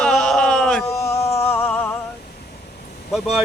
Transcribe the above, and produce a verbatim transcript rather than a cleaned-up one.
Bye bye.